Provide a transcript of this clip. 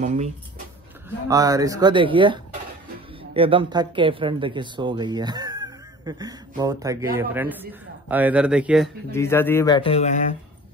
Mummy. और इसको देखिए एकदम थक के फ्रेंड देखिए सो गई है। बहुत थक गई है फ्रेंड्स। और इधर देखिए जीजा जी बैठे हुए हैं।